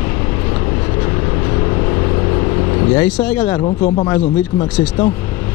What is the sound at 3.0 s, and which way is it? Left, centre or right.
Speech, centre.